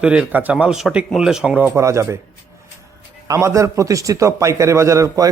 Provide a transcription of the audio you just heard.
তৈরির কাঁচামাল সঠিক মূল্যে সংগ্রহ করা যাবে। আমাদের প্রতিষ্ঠিত পাইকারি বাজারের কয়েক